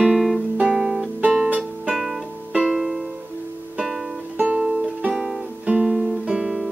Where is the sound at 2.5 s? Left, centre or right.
Centre.